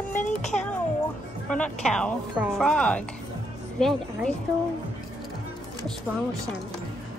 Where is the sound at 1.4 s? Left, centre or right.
Centre.